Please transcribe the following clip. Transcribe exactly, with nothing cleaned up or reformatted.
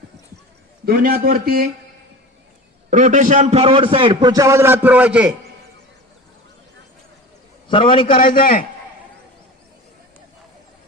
दोन्ही हात वरती, rotation forward side, पुढच्या बाजूला हात फिरवायचे. सर्वांनी करायचं आहे.